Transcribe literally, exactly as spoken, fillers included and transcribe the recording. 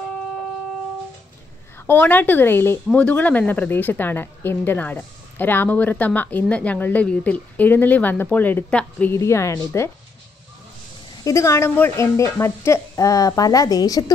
ഓണാട്ടുകരയിലെ മുതുകുളം എന്ന പ്രദേശത്താണ് എന്റെ നാട്. രാമപുരത്തമ്മ ഇന്ന് ഞങ്ങളുടെ വീട്ടിൽ എഴുന്നള്ളി വന്നപ്പോൾ എടുത്ത വീഡിയോ ആണിത്. ഇത് കാണുമ്പോൾ എന്റെ മറ്റ് പല ദേശത്തും.